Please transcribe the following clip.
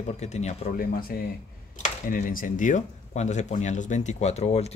Porque tenía problemas en el encendido cuando se ponían los 24 voltios.